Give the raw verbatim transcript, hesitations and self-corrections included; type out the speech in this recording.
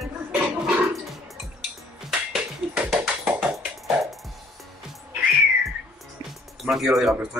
Mal que yo lo diga, pero esto